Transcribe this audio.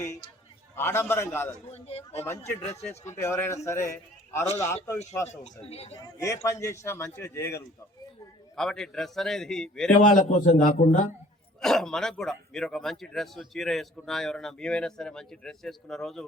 ఆడంబరం కాదు అది. ఓ మంచి డ్రెస్ వేసుకుంటే ఎవరైనా సరే ఆ రోజు ఆత్మవిశ్వాసం ఉంటుంది, ఏ పని చేసినా మంచిగా చేయగలుగుతాం. కాబట్టి డ్రెస్ అనేది వేరే వాళ్ళ కోసం కాకుండా మనకు కూడా, మీరు ఒక మంచి డ్రెస్ చీర వేసుకున్నా, ఎవరైనా మేమైనా సరే మంచి డ్రెస్ వేసుకున్న రోజు.